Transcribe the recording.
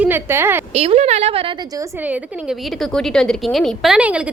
சின்னத்தை, இவ்வளோ நாளாக வராத ஜோசியரை எதுக்கு நீங்கள் வீட்டுக்கு கூட்டிட்டு வந்திருக்கீங்கன்னு இப்போதானே எங்களுக்கு.